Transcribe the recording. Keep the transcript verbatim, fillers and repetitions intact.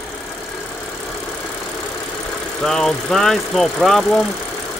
Sounds nice, no problem.